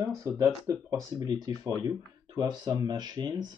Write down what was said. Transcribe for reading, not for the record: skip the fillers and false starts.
So that's the possibility for you to have some machines.